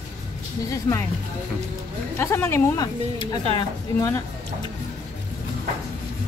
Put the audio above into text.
This is mine. Asa man imo ma? Asa imo na.